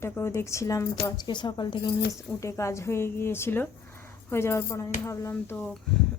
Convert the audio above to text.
টাকেও দেখছিলাম। তো আজকে সকাল থেকে নিয়ে উঠে কাজ হয়ে গিয়েছিলো। হয়ে যাওয়ার পর আমি ভাবলাম তো।